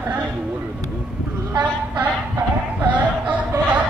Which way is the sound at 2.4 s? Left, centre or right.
Right.